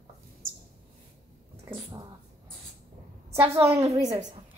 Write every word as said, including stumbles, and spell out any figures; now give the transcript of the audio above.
It's gonna fall off. Stop swallowing the tweezers.